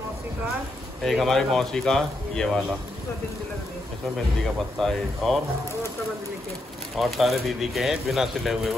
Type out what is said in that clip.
एक हमारी मौसी का ये वाला, इसमें बिंदी का पत्ता है। और सारे दीदी के हैं बिना सिले हुए।